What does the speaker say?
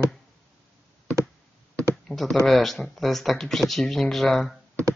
To wiesz, no, to jest taki przeciwnik, że.